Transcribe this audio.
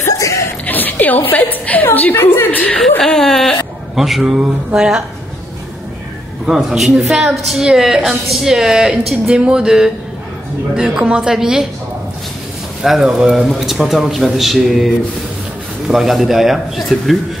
Et en fait, du coup, Bonjour. Voilà. Pourquoi on est en train de Tu nous fais une petite démo de comment t'habiller. Alors, mon petit pantalon qui vient de chez... Faudra regarder derrière, je sais plus.